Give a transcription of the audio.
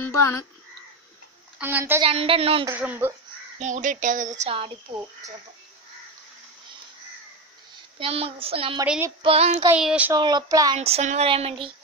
ഷ്രിമ്പാണ്. അങ്ങനത്തെ രണ്ടെണ്ണം ഉണ്ട് ഷ്രിമ്പ്. മൂടിയിട്ടത് ചാടിപ്പോവും ചിലപ്പോൾ. നമുക്ക് നമ്മുടെ ഇപ്പം കൈവശമുള്ള പ്ലാന്റ്സ് എന്ന് പറയാൻ വേണ്ടി.